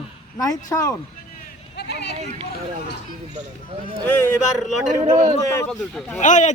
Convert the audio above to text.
নাহিদ শাওন। এবার লটারি। এই।